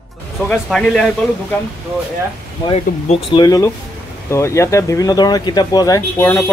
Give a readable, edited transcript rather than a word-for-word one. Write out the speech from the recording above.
চ' guys, finally আহি পালোঁ দোকান। তো এয়া মই এইটো বুকছ লৈ ল'লোঁ। তো ইয়াতে বিভিন্ন ধৰণৰ কিতাপ পোৱা যায়, পুৰণা।